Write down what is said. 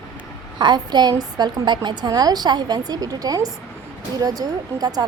Hi friends, welcome back my channel Shahi Fancy Beauty Trends. ఈరోజు ఇంకా చాలా